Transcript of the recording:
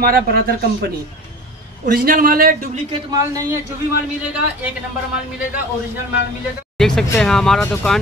हमारा brother company original माल है, duplicate माल नहीं है। जो भी माल मिलेगा एक नंबर माल मिलेगा, ओरिजिनल माल मिलेगा। देख सकते हैं हमारा दुकान।